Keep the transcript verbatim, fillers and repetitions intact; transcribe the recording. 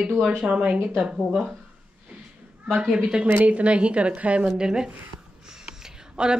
वेदू और शाम आएंगे तब होगा। बाकी अभी तक मैंने इतना ही कर रखा है मंदिर में। और अब।